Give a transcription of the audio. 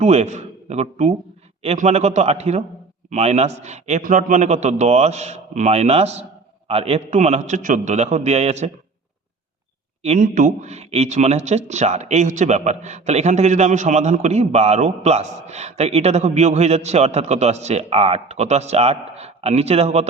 2F, দেখো 2F মানে কত? 18, minus F not মানে কত? 10, মাইনাস আর F2 মানে হচ্ছে 14, দেখো দেওয়াই আছে, ইন্টু এইচ মানে হচ্ছে 4। এই হচ্ছে ব্যাপার। তাহলে এখান থেকে যদি আমি সমাধান করি 12 প্লাস, তাই এটা দেখো বিয়োগ হয়ে যাচ্ছে, অর্থাৎ কত আসছে? 8। কত আসছে? 8। আর নিচে দেখো কত?